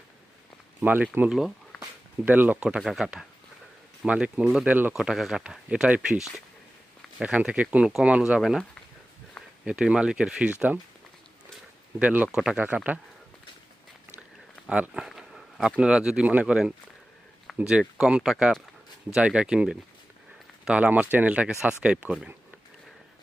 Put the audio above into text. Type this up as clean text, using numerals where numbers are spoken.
মালিক মূল্য 1.5 লক্ষ টাকা কাঠা। মালিক মূল্য 1.5 লক্ষ টাকা কাঠা, এটাই ফিক্সড, এখান থেকে কোনো কমানো যাবে না। এটাই মালিকের ফিক্সড দাম, 1.5 লক্ষ টাকা কাঠা। আর আপনারা যদি মনে করেন যে কম টাকার জায়গা কিনবেন, তাহলে আমার চ্যানেলটাকে সাবস্ক্রাইব করবেন।